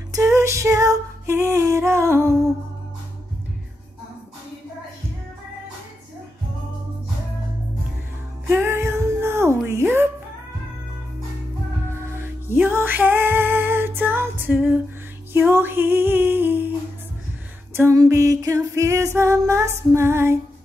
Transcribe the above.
To show it all. Girl, you know your head down to your heels. Don't be confused by my smile.